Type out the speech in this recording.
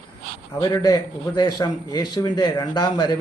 അവരുടെ ഉപദേശം യേശുവിന്റെ രണ്ടാം വരവിൽ.